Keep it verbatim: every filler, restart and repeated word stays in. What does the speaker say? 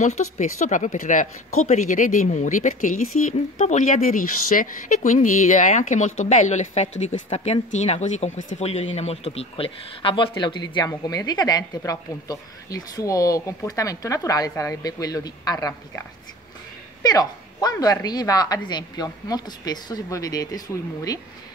Molto spesso proprio per coprire dei muri, perché gli si proprio gli aderisce e quindi è anche molto bello l'effetto di questa piantina così, con queste foglioline molto piccole. A volte la utilizziamo come ricadente, però appunto il suo comportamento naturale sarebbe quello di arrampicarsi. Però quando arriva, ad esempio, molto spesso, se voi vedete sui muri,